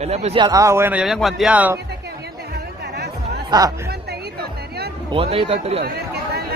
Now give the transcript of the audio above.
El especial. Ah, bueno, ya habían guanteado. Que habían dejado en Carazo. Ah. Un guanteíto anterior. Un guanteíto anterior. A ver qué tal.